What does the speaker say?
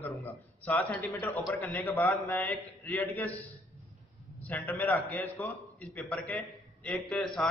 करूंगा। 7 centimetre open करने के बाद मैं एक रेडियस सेंटर में रख के इसको इस पेपर के एक 7।